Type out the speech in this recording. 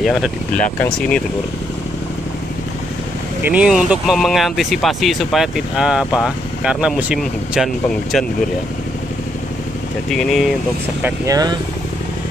Yang ada di belakang sini dulur. Ini untuk mengantisipasi supaya tidak apa, karena musim hujan penghujan dulur ya. Jadi ini untuk speknya.